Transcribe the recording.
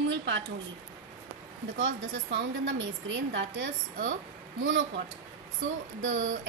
Part only, because this is found in the maize grain, that is a monocot. So the